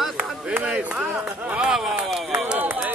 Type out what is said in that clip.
वाह वाह वाह वाह।